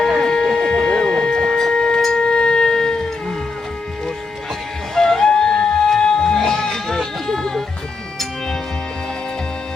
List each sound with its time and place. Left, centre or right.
0.2 s a sound: centre
2.0 s wind instrument: centre
4.9 s music: centre